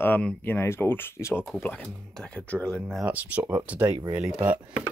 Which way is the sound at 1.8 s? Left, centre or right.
Centre.